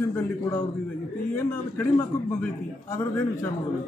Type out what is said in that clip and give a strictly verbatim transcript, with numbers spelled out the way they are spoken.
ಕೂಡ ಅವ್ರದ್ದು ಇದಾಗೈತಿ. ಏನಾದ್ರು ಕಡಿಮೆ ಹಾಕೋದು ಬಂದೈತಿ, ಅದ್ರದ್ದೇನು ವಿಚಾರ ಮಾಡೋದು?